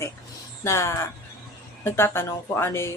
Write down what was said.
Na nagtatanong kung ano.